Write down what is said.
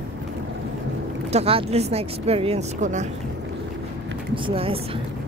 Tsaka at least na-experience ko na. It's nice.